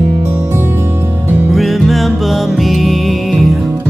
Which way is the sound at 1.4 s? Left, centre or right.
Centre.